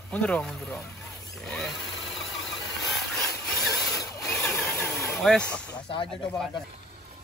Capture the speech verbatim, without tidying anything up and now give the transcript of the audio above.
Mundur om, mundur om. Oke. Wes. Biasa aja coba.